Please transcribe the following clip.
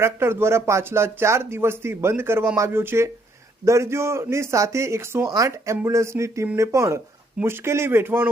Contractor દ્વારા પાછલા 4 દિવસથી બંધ કરવામાં આવ્યો છે. દર્દીઓની સાથે 108 એમ્બ્યુલન્સની ટીમને પણ મુશ્કેલી વેઠવાનો.